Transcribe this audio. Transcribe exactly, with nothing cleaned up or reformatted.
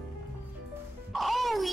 Oh.